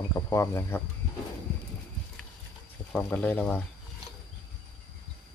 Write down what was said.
กับพร้อมยังครับ ใส่พร้อมกันเลยแล้วว่า